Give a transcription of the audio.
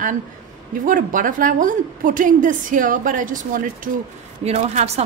And you've got a butterfly. I wasn't putting this here, but I just wanted to, you know, have some.